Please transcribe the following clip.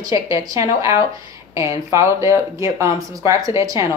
Check that channel out and follow subscribe to that channel.